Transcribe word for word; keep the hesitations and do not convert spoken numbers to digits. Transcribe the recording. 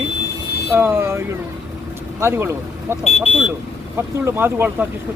ఆ, వీళ్ళు మాదిగోళ్ళు, కొత్త కొత్తళ్ళు కొత్తళ్ళు మాదిగోళ్ళతో తీసుకొచ్చి.